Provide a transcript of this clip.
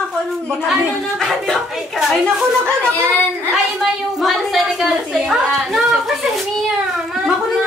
Ako anong Ano na? Ay, naku, naku, naku. Ayan. Ay, iba yung ano sa regalo sa'yo. No, kasi Mia. Mako.